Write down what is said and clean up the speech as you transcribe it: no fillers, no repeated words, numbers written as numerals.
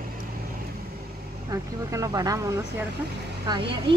Aquí porque nos paramos, ¿no es cierto? Ahí.